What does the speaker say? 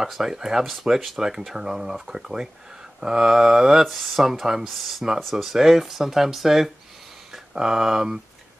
I have a switch that I can turn on and off quickly. That's sometimes not so safe, sometimes safe.